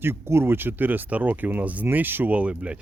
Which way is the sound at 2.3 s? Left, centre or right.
Right.